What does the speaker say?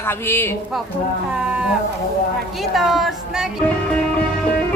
ค่ะพี่ ขอบคุณค่ะ ขอบคุณค่ะ Kiitos น่ากิน.